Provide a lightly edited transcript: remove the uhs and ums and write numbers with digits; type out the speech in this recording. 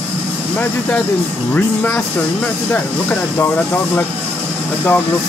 Imagine that in remaster. Imagine that. Look at that dog. That dog looks.